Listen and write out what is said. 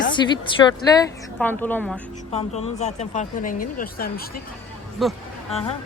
Sweatshirtle şu pantolon var. Şu pantolonun zaten farklı rengini göstermiştik. Bu. Aha.